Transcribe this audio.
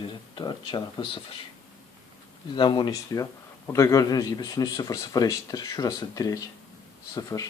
4 çarpı 0. Bizden bunu istiyor. Burada gördüğünüz gibi sinüs 0 0 eşittir. Şurası direkt 0.